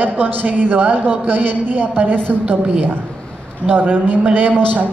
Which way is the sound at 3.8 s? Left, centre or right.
Right.